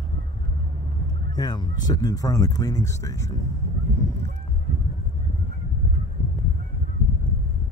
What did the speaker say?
Yeah, I'm sitting in front of the cleaning station.